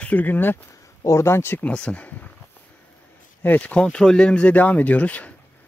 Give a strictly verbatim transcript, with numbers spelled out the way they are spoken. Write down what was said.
Sürgünler oradan çıkmasın. Evet, kontrollerimize devam ediyoruz.